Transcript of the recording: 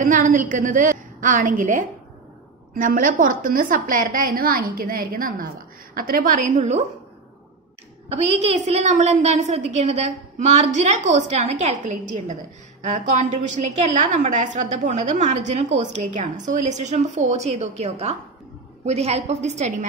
നിന്നാണ് നിൽക്കുന്നത് ആണെങ്കിൽ നമ്മൾ പുറത്തുനിന്ന് സപ്ലയറുടെ കയ്യിൽ നിന്ന് വാങ്ങിക്കുന്നതായിരിക്കും നന്നാവുക. അത്രേ പറയുന്നുള്ളൂ. അപ്പൊ ഈ കേസിൽ നമ്മൾ എന്താണ് ശ്രദ്ധിക്കേണ്ടത്? മാർജിനൽ കോസ്റ്റ് ആണ് കാൽക്കുലേറ്റ് ചെയ്യേണ്ടത്. കോൺട്രിബ്യൂഷനിലേക്കല്ല നമ്മുടെ ശ്രദ്ധ പോണത്, മാർജിനൽ കോസ്റ്റിലേക്കാണ്. So illustration number 4 ചെയ്ത് നോക്കി നോക്കാം with the help of the study.